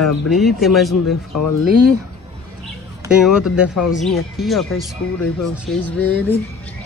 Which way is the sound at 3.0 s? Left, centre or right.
Centre.